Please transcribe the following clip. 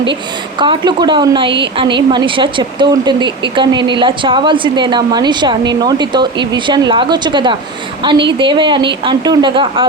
కాట్లు కూడా ఉన్నాయి అని మనీష చెప్తూ ఉంటుంది. ఇక నేను ఇలా చావాల్సిందేనా మనీష, నీ నోటితో ఈ విషయం లాగొచ్చు కదా అని దేవయాని అంటుండగా ఆ.